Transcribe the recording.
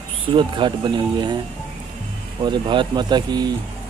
खूबसूरत घाट बने हुए हैं और ये भारत माता की।